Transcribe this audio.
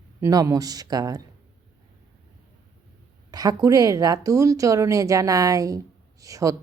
নমস্কার। ঠাকুরের রাতুল চরণে জানাই।